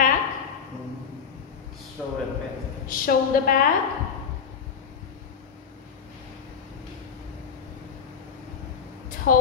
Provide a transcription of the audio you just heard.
Back. Shoulder back. Shoulder back.